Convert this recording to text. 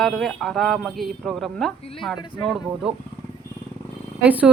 ಆರಾಮಾಗಿ ಈ ಪ್ರೋಗ್ರಾಮ್ನ ಮಾಡಿ ನೋಡ್ಬೋದು. ಮೈಸೂರು.